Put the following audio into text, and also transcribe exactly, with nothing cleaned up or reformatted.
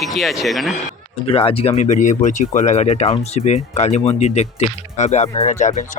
কি কি আছে এখানে? বন্ধুরা, আজকে আমি বেরিয়ে পড়েছি কলাগাড়িয়া টাউনশিপে কালী মন্দির দেখতে। তবে আপনারা যাবেন।